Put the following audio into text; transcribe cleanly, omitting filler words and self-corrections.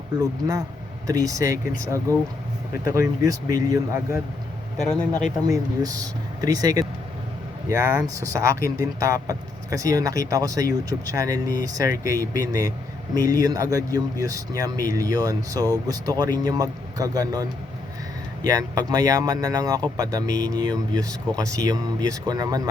Upload na 3 seconds ago. Nakita ko yung views, billion agad. Pero nung nakita mo yung views, 3 seconds. Yan, so sa akin din dapat kasi yung nakita ko sa YouTube channel ni Sir Gavin eh, million agad yung views niya, million. So gusto ko rin yung magkaganon. Yan, pag mayaman na lang ako, padamihin niyo yung views ko kasi yung views ko naman.